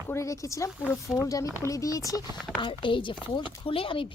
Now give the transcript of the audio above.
করে রেখেছিলাম, পুরো ফোল্ড আমি খুলে দিয়েছি। আর এই যে ফোল্ড খুলে আমি